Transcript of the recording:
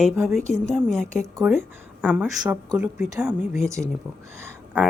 এইভাবেই কিন্তু আমি এক এক করে আমার সবগুলো পিঠা আমি ভেজে নেব। আর